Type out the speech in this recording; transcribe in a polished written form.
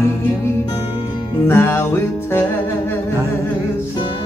Now it has.